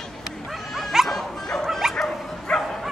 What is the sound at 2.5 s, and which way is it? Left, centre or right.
Bow-wow, centre.